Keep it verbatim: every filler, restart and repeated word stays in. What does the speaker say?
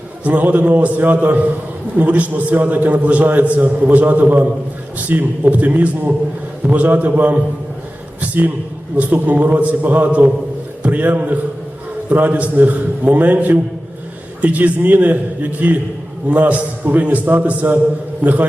З нагоди нового свята, новорічного свята, яке наближається, побажати вам всім оптимізму, побажати вам всім в наступному році багато приємних, радісних моментів. І ті зміни, які у нас повинні статися, нехай.